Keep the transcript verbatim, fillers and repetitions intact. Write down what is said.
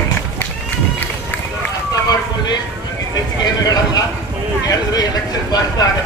ಅರ್ಥ ಮಾಡ್ಕೊಳ್ಳಿ, ಹೆಚ್ಚಿಗೆ ಏನು ಹೇಳಲ್ಲ, ಹೇಳಿದ್ರೆ ಎಲೆಕ್ಷನ್ ಭಾಷಣ.